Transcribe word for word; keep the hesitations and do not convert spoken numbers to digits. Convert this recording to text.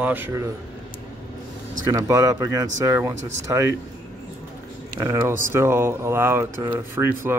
Washer to, it's gonna butt up against there once it's tight, and it'll still allow it to free flow.